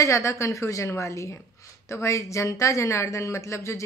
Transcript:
ज़्यादा कन्फ्यूजन वाली है। तो भाई जनता जनार्दन मतलब जो।